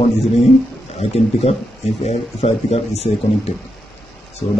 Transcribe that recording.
Phone is ringing. I can pick up. If I pick up, it say connected. So.